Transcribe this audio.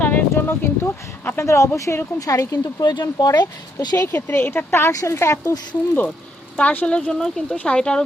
জন্য কিন্তু আপনাদের অবশ্যই এরকম শাড়ি কিন্তু প্রয়োজন পড়ে। তো সেই ক্ষেত্রে এটা টার্সেলটা এত সুন্দর, টার্সেলের জন্য কিন্তু শাড়িটা আরও।